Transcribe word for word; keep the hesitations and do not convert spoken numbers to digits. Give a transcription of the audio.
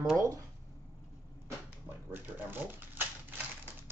Emerald. Mike Richter Emerald.